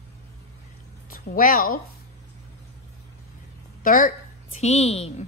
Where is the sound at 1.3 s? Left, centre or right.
Left.